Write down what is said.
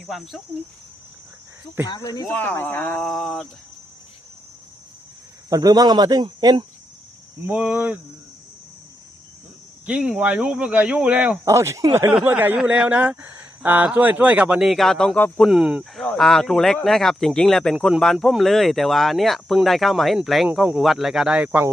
ความสุขนี่ สุขมากเลยนี่สุขธรรมชาติ มันปลื้มมั่งเอามาถึงเห็น มือ กิ้งไหวรูปมันก็อยู่แล้ว โอเคไม่รู้มาแกอยู่แล้วนะ ช่วยครับวันนี้ก็ต้องขอบคุณ ครูเล็กนะครับ จริงๆ แล้วเป็นคนบ้านผมเลย แต่ว่าเนี่ยเพิ่งได้เข้ามาเห็นแปลงของครูวัดแล้วก็ได้ควัง